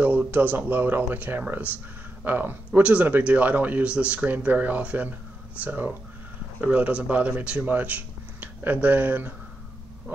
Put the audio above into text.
Doesn't load all the cameras, which isn't a big deal. I don't use this screen very often, so it really doesn't bother me too much. And then